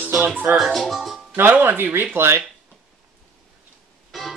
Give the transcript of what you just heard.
Still in first. No, I don't want to view replay.